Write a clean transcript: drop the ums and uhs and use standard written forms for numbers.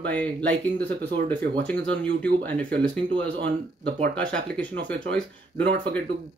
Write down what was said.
By liking this episode if you're watching us on YouTube, and if you're listening to us on the podcast application of your choice, do not forget to